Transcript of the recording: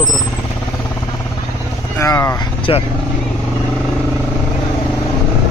चल।